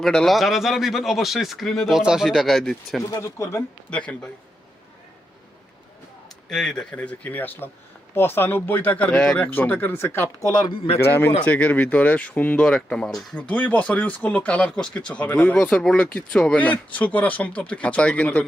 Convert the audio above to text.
যারা যারা নেবেন অবশ্যই স্ক্রিনে দেওয়া 85 টাকায় দিচ্ছেন। যোগাযোগ করবেন। দেখেন ভাই, এই দেখেন, এই যে কিনে আসলাম 95 টাকার ভিতরে, 100 টাকার নিচে কাপ কলার ম্যাচিং। গ্রামীণ চেকের ভিতরে সুন্দর একটা মাল। 2 বছর ইউজ করলো কালার কোষ কিছু হবে না। 2 বছর পড়লে কিচ্ছু হবে না। কিচ্ছু করা সম্ভব, কিচ্ছু করতে হাতায় কিন্তু। পারবেন।